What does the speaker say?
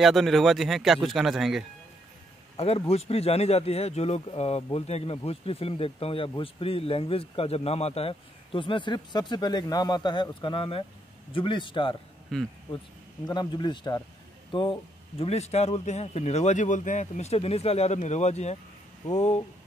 यादव निरहुआ जी हैं, क्या कुछ कहना चाहेंगे? अगर भोजपुरी जानी जाती है, जो लोग बोलते हैं कि मैं भोजपुरी फिल्म देखता हूँ या भोजपुरी लैंग्वेज का जब नाम आता है तो उसमें सिर्फ सबसे पहले एक नाम आता है, उसका नाम है जुबली स्टार। उनका नाम जुबली स्टार। तो जुबली स्टार बोलते हैं, फिर निरहुआ जी बोलते हैं। तो मिस्टर दिनेश लाल यादव निरहुआ जी हैं, वो।